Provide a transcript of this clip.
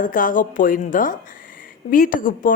அதுக்காக போயிருந்தோம். வீட்டுக்கு.